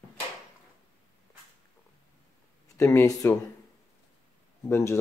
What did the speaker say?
W tym miejscu będzie